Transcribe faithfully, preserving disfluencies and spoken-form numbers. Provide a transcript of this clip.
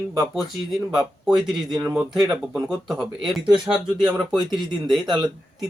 বা পঁচিশ দিন বা পঁয়ত্রিশ দিনের মধ্যে এটা বপন করতে হবে। এর দ্বিতীয় সার যদি আমরা পঁয়ত্রিশ দিন দেই, তাহলে।